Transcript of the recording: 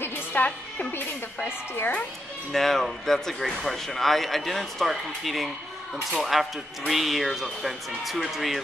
Did you start competing the first year? No, that's a great question. I didn't start competing until after 3 years of fencing, 2 or 3 years.